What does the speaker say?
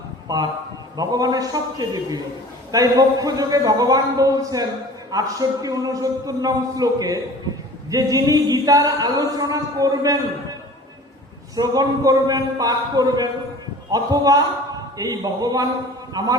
পাঠ ভগবানের সবচেয়ে প্রিয়। তাই মোক্ষ যোগে ভগবান বলছেন 68-69 নং শ্লোকে যে যিনি গীতার আলোচনা করবেন, শ্রবণ করবেন, পাঠ করবেন, অথবা এই ভগবান আমার।